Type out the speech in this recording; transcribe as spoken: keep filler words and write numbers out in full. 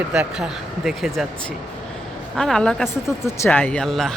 দেখা দেখে যাচ্ছি। আর আল্লাহর কাছে তো তো চাই আল্লাহ।